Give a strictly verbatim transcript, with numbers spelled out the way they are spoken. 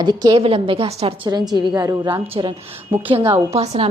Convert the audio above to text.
అది కేవలం మెగాస్టార్ చిరంజీవి గారు, రామ్ చరణ్, ముఖ్యంగా ఉపాసన.